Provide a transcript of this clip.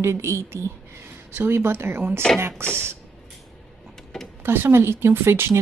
180. So, we bought our own snacks. Kaso maliit yung fridge nila.